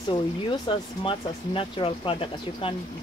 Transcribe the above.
So use as much as natural product as you can.